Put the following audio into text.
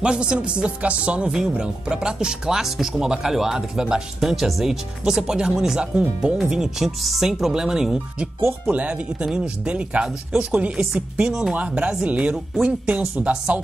Mas você não precisa ficar só no vinho branco. Para pratos clássicos como a bacalhoada, que vai bastante azeite, você pode harmonizar com um bom vinho tinto sem problema nenhum, de corpo leve e taninos delicados. Eu escolhi esse Pinot Noir brasileiro, o Intenso da Sal.